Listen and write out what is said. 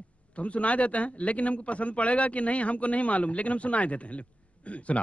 तो हम सुना देते हैं, लेकिन हमको पसंद पड़ेगा कि नहीं हमको नहीं मालूम, लेकिन हम सुना देते हैं। सुना।